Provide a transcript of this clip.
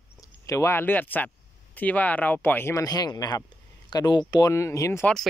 หรือว่าเลือดสัตว์ที่ว่าเราปล่อยให้มันแห้งนะครับ กระดูกปนหินฟอสเฟ